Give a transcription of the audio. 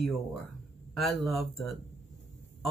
Dior. I love the